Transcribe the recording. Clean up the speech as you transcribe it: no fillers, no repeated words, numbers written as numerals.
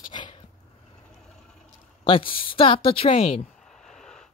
Let's stop the train.